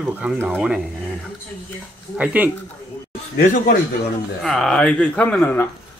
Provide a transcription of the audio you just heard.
각 나오네. 화이팅! 내 손가락이 들어가는데. 아, 이거 가면은.